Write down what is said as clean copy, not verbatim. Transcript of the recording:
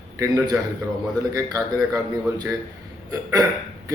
Tender જાહેર કરવામાં આવે, એટલે કે કાંકરિયા કાર્નિવલ છે. કે.